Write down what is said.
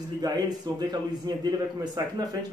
Desligar ele, vocês vão ver que a luzinha dele vai começar aqui na frente.